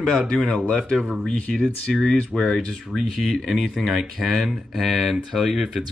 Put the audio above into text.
About doing a leftover reheated series where I just reheat anything I can and tell you if it's